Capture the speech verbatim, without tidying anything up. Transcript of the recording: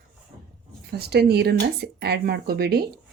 ಫಸ್ಟೇ ನೀರನ್ನು ಆ್ಯಡ್ ಮಾಡ್ಕೋಬೇಡಿ.